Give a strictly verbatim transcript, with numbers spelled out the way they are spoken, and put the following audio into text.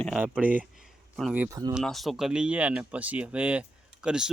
આપણે પણ વેફરનો નાસ્તો કરી લઈએ અને પછી હવે કરીશું.